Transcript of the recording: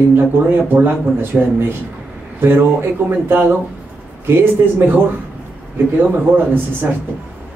En la colonia Polanco, en la Ciudad de México. Pero he comentado que este es mejor, le quedó mejor a de Cesarte.